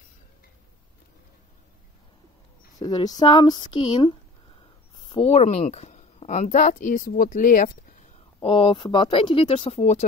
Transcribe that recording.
So there is some skin forming, and that is what left of about 20 liters of water.